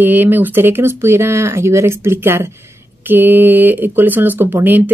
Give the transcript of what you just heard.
Me gustaría que nos pudiera ayudar a explicar cuáles son los componentes.